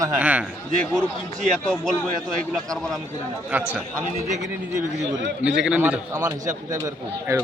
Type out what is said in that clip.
হ্যাঁ। যে গরু কিনছি এত বলবো এত, এগুলা কারবার আমি করি না। আচ্ছা। আমি নিজে কিনে নিজে বিক্রি করি। নিজে কিনে নিজে। আমার হিসাব কিতাব এরকম।